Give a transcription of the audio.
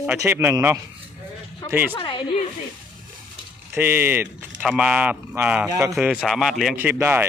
อาชีพหนึ่งเนาะ ที่ทำมา ก็คือสามารถเลี้ยงชีพได้